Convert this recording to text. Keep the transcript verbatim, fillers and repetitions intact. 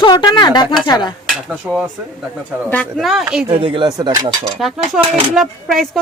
ওটা না ঢাকনা ছাড়া? ঢাকনা সহ আছে, ঢাকনা ছাড়া আছে। ঢাকনা এই যে। এই যেগুলো আছে ঢাকনা সহ। ঢাকনা সহ এগুলো প্রাইস।